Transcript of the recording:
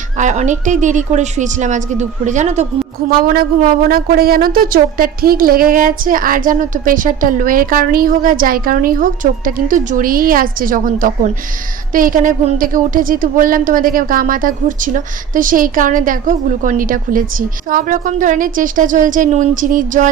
আর অনেকটাই দেরি করে শুয়েছিলাম আজকে দুপুরে, জানো তো। ঘুমাবো না ঘুমাবো না করে জানো তো চোখটা ঠিক লেগে গেছে। আর জানো তো প্রেশারটা লোয়ের কারণেই হোক আর যাই কারণেই হোক চোখটা কিন্তু জড়িয়েই আসছে যখন তখন। তো এখানে ঘুম থেকে উঠে যেহেতু বললাম তোমাদেরকে গা মাথা ঘুরছিল, তো সেই কারণে দেখো গ্লুকন-ডিটা খুলেছি। সব রকম ধরনের চেষ্টা চলছে, নুন চিনির জল।